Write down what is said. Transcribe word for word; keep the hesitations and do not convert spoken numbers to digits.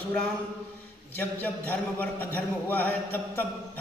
परशुराम जब जब धर्म पर अधर्म हुआ है तब तब।